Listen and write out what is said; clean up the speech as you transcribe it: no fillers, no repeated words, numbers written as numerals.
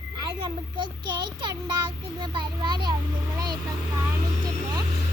അത് നമുക്ക് കേക്ക് ഉണ്ടാക്കുന്ന പരിപാടിയാണ് നിങ്ങളെ ഇപ്പം കാണിക്കുന്നത്.